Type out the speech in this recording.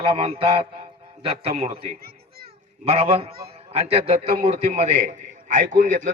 म्हणतात दत्तमूर्ती, बरोबर? आणि त्या दत्तमूर्तीमध्ये ऐकून घेतलं.